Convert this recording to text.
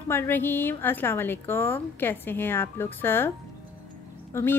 रहीम। अस्सलाम वालेकुम। कैसे हैं आप लोग सब? उम्मीद।